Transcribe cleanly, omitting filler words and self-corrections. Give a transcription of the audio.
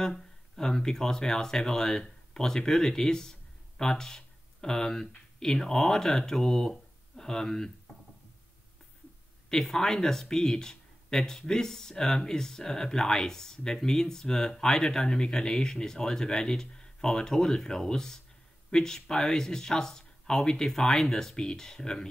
Because there are several possibilities, but in order to define the speed that this applies, that means the hydrodynamic relation is also valid for the total flows, which by the way is just how we define the speed.